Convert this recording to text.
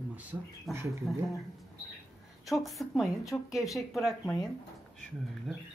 Olmazsa bu şekilde. Çok sıkmayın, çok gevşek bırakmayın. Şöyle.